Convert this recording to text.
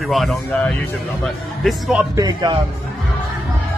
Right on YouTube and that, but this has got a big.